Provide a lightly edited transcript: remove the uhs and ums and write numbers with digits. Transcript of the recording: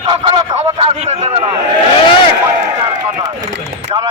কখনো ক্ষমতা আসতে দেবে না। পরিষ্কার কথা। যারা।